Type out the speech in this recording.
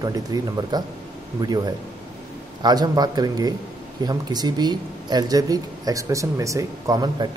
23 number का video है। आज हम बात करेंगे कि हम किसी भी एल्जेब्रिक एक्सप्रेशन में से कॉमन फैक्टर।